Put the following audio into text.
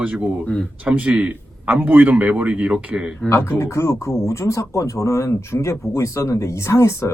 가지고 잠시 안 보이던 매버릭이 이렇게. 아 근데 그 오줌 사건 저는 중계 보고 있었는데 이상했어요.